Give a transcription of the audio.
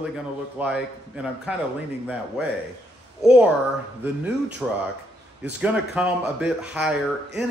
Going to look like, and I'm kind of leaning that way, or the new truck is going to come a bit higher.